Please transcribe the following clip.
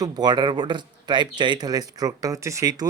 Border border type চাই, তাহলে স্ট্রোকটা হচ্ছে সেই টুল।